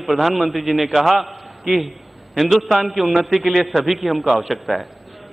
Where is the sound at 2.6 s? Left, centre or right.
Centre.